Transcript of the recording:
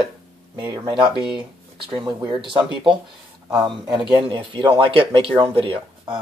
May or may not be extremely weird to some people. And again, if you don't like it, make your own video.